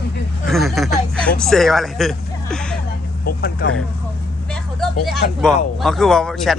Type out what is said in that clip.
เซว่าอะไร 6,900 แม่เขาดมได้ บอกอ๋อคือว่าแชท